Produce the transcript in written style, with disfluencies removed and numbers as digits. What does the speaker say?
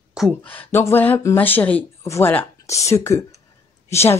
Donc voilà ma chérie, voilà ce que j'avais.